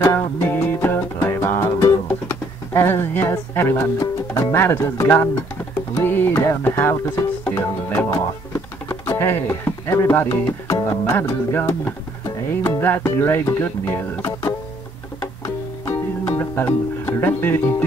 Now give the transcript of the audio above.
Don't need to play by the rules. Oh yes, everyone, the manager's gone. We don't have to sit still anymore. Hey, everybody, the manager's gone. Ain't that great good news?